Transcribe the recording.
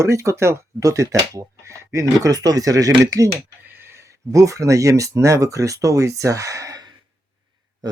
Горить котел, доти тепло. Він використовується в режимі тління. Буферна ємність не використовується.